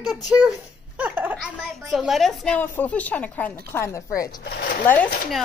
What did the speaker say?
A tooth. So let us know if Fufu's trying to climb the fridge. Let us know.